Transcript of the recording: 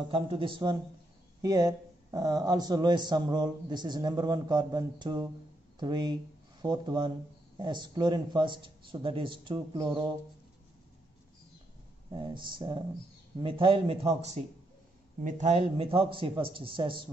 Come to this one here, also lowest sum rule. This is number 1 carbon, 2, 3, fourth one as chlorine first, so that is 2 chloro as methyl methoxy, methyl methoxy first says